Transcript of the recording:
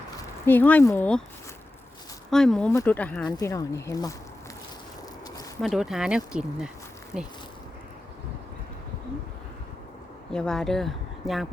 นี่ฮอยหมู ฮอยหมูมาดุดอาหารพี่น้องนี่เห็นบ่ มาดุดหาแนวกินนะ นี่ อย่าว่าเด้อย่าง